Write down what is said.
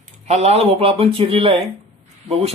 हा लाल भोपळा आपण चिरलेला आहे, बघू.